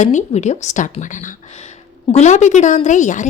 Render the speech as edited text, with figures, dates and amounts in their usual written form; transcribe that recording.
ಬನ್ನಿ, video start ಮಾಡೋಣ. ಗುಲಾಬಿ ಗಿಡ ಅಂದರೆ ಯಾರೇ